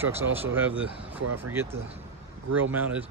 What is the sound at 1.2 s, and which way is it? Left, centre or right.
Speech, right.